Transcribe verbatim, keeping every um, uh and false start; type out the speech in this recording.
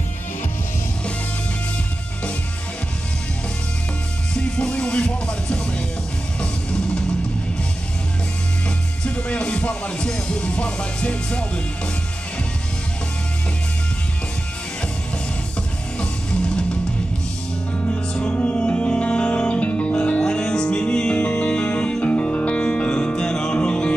Sifu Lee will be followed by the Chicken Man. Chicken Man will be followed by the Champ. He'll be followed by James Selden. In this home that is me, looked at our.